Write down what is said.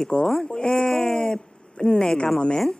Ναι, κάμαμε.